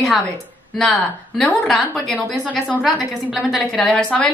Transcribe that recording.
Have it. Nada, no es un rant porque no pienso que sea un rant, es que simplemente les quería dejar saber.